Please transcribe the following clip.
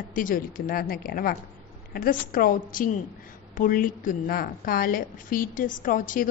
കത്തി ജ്വലിക്കുന്ന എന്നൊക്കെയാണ് വാക്ക്. അടുത്ത സ്ക്രോച്ചിങ്, പൊള്ളിക്കുന്ന. കാല് ഫീറ്റ് സ്ക്രോച്ച് ചെയ്ത്.